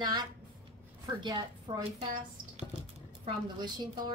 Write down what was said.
Not forget Froyfest from the Wishing Thorn.